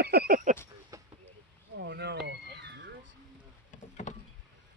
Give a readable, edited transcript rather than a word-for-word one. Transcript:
Oh no.